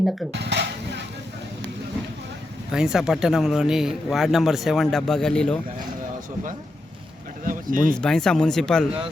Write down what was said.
భైంసా పట్టణంలోని ward number 7 డబ్బా గల్లీలో భైంసా మున్సిపల్.